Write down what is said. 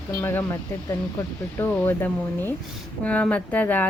ಮಗ ಮತ್ತೆ ತಂದು ಕೊಟ್ಬಿಟ್ಟು ಹೋದ ಮೋನಿ. ಮತ್ತು.